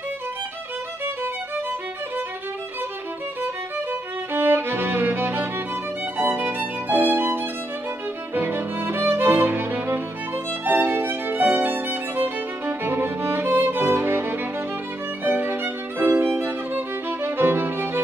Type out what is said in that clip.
(no speech)